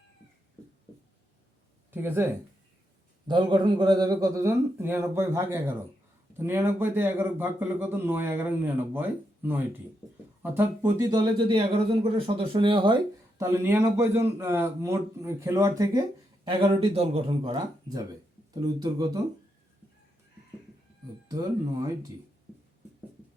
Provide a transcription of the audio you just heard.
ঠিক আছে, দল গঠন করা যাবে কতজন? 99 ভাগ 11। তো 99-তে 11 ভাগ করলে কত? 9 11 99, 9টি। অর্থাৎ প্রতি দলে যদি 11 জন করে সদস্য নেওয়া হয়, তাহলে 99 জন মোট খেলোয়াড় থেকে 11টি দল গঠন করা যাবে। তাহলে উত্তর কত? উত্তর 9টি।